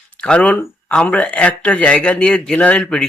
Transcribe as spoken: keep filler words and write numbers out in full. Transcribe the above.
কারণ আমরা একটা জায়গা নিয়ে জেনারেল।